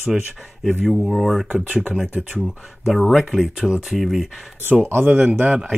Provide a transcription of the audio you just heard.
Switch if you were to connect it to directly to the TV. So other than that, I